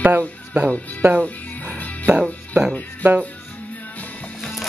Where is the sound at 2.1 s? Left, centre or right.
Centre.